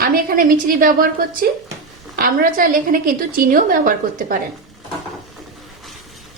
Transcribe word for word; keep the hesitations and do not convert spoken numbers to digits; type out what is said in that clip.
আমি এখানে মিছরি ব্যবহার করছি, আপনারা চাইলে এখানে কিন্তু চিনিও ব্যবহার করতে পারেন।